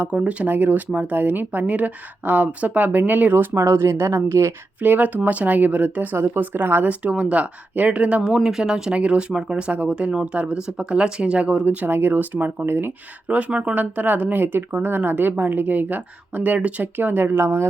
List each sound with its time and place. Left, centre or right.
0.0 s speech: right
3.5 s speech: right
4.8 s speech: right
6.8 s speech: right
8.4 s speech: centre; by 12.9 s right
13.2 s speech: right